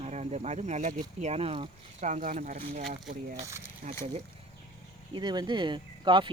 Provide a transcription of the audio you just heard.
மரம். அந்த அதுவும் நல்லா கெட்டியான ஸ்ட்ராங்கான மரங்க ஆகக்கூடிய நாற்று. இது வந்து காஃபி.